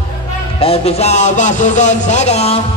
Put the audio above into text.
And Bizarre pass to Gonzaga.